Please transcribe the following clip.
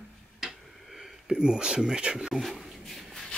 A bit more symmetrical.